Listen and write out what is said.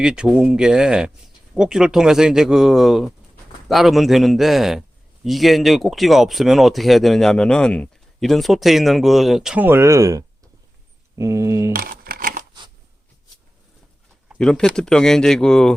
이게 좋은 게 꼭지를 통해서 이제 그 따르면 되는데, 이게 이제 꼭지가 없으면 어떻게 해야 되느냐 하면은 이런 솥에 있는 그 청을 이런 페트병에 이제 그